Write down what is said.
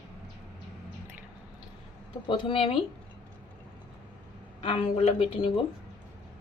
তো প্রথমে আমি আমগুলো বেটে নিব।